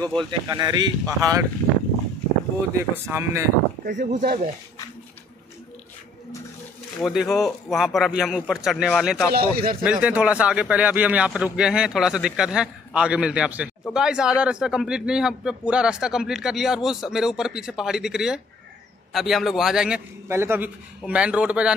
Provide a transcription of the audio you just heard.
वो बोलते हैं कन्हरी पहाड़। वो देखो सामने कैसे घुसा है वो देखो वहाँ पर। अभी हम ऊपर चढ़ने वाले हैं, तो आपको मिलते हैं थोड़ा सा आगे। पहले अभी हम यहाँ पर रुक गए हैं, थोड़ा सा दिक्कत है, आगे मिलते हैं आपसे। तो गाइस आधा रास्ता कंप्लीट नहीं, हम पूरा रास्ता कंप्लीट कर लिया और वो मेरे ऊपर पीछे पहाड़ी दिख रही है। अभी हम लोग वहाँ जाएंगे। पहले तो अभी मेन रोड पर जाने।